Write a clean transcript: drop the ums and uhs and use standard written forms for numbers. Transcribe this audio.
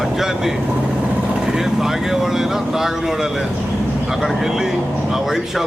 మద్యాన్ని ఏ తాగేవాళ్ళైనా తాగనోళ్ళే అక్కడికి వెళ్ళి ఆ వైన్ షాప్.